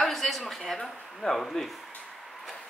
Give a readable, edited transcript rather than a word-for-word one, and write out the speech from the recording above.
Dus deze mag je hebben. Nou, wat lief.